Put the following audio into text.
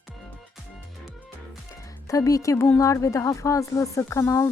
Tabii ki bunlar ve daha fazlası kanal.